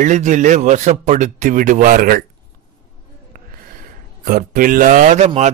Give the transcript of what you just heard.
எளிதிலே வசப்படுத்தி விடுவார்கள். கற்பில்லாத.